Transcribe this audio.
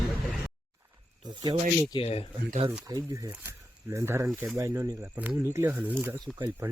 માટે. તો કહેવાય નહીં કે અંધારું થઈ ગયું છે અને અંધારાને કે બહાર ન નીકળે, પણ હું નીકળ્યો અને હું જાઉં છું કાલ.